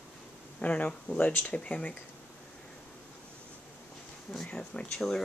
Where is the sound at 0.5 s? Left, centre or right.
Left.